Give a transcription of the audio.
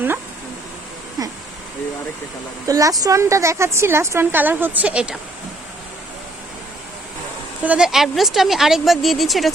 না? হ্যাঁ, তো লাস্ট ওয়ানটা দেখাচ্ছি। Last one colour হচ্ছে এটা। তো তাদের অ্যাড্রেসটা আমি আরেকবার দিয়ে দিচ্ছি। এটা।